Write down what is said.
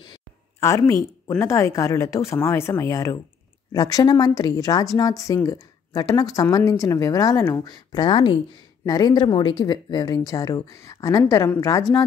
Army ఉన్నతాధికారులతో సమావేశమయ్యారు. రక్షణ మంత్రి రాజ్నాథ్ సింగ్ ఘటనకు సంబంధించిన వివరాలను ప్రధాని నరేంద్ర మోడీకి వివరించారు. అనంతరం రాజ్నాథ్.